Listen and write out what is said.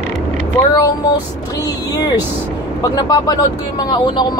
For almost 3 years. Pag napapanood ko yung mga una kong